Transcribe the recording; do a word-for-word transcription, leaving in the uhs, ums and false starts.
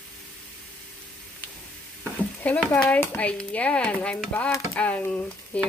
Hello guys, ayan, I'm back and